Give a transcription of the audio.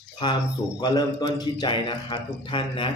ความสุขก็เริ่มต้นที่ใจนะคะทุกท่านนะ